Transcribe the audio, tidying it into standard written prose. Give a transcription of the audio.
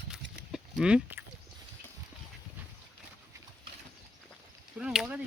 ಹ್ಞೂ. ಹೋಗೋದಿಲ್ಲ.